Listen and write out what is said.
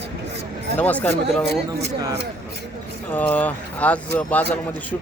नमस्कार मित्रांनो. नमस्कार. आज बाजारामध्ये शूट.